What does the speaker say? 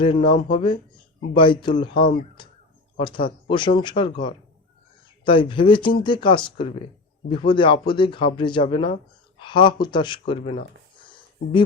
নাম হবে বাইতুল হামদ, অর্থাৎ প্রশংসার ঘর। তাই ভেবেচিন্তে কাজ করবে, বিপদে আপদে ঘাবড়ে যাবে না, হা হুতাশ করবে না।